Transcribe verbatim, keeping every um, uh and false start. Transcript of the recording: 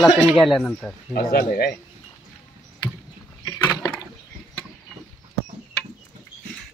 तुम्ही गेल्यानंतर. असं झालंय काय?